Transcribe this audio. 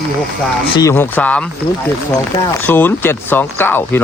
463 463 0729 0729พี่